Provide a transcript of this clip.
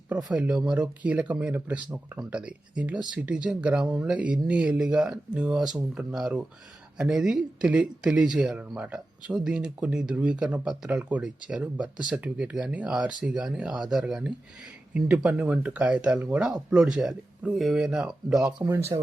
ప్రొఫైల్లో మరో కీలకమైన ప్రశ్న ఒకటి ఉంటుంది. దీంట్లో సిటిజన్ గ్రామంలో ఎన్ని ఏళ్ళుగా నివాసం ఉంటున్నారు అనేది తెలియజేయాలన్నమాట. సో దీనికి కొన్ని ధృవీకరణ పత్రాలు కూడా ఇచ్చారు. బర్త్ సర్టిఫికేట్ కానీ, ఆర్సీ కానీ, ఆధార్ కానీ, ఇంటి పన్ను వంటి కాగితాలను కూడా అప్లోడ్ చేయాలి. ఇప్పుడు ఏవైనా డాక్యుమెంట్స్.